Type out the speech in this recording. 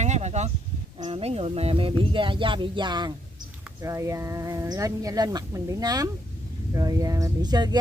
Á bà con, mấy người mà bị da bị vàng rồi lên mặt mình bị nám rồi bị xơ.